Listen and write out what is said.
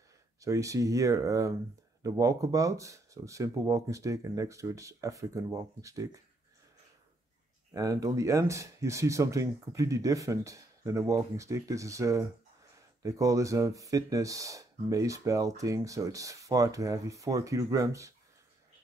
So you see here the walkabout, so simple walking stick, and next to it is African walking stick. And on the end you see something completely different than a walking stick. This is a, they call this a fitness mace bell thing, so it's far too heavy, 4 kilograms.